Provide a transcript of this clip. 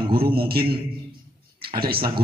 Guru mungkin ada istilah.